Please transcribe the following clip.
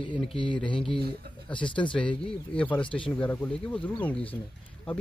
इनकी रहेंगी, असिस्टेंस रहेगी एफॉरेस्टेशन वगैरह को लेके, वो ज़रूर होंगी इसमें। अभी।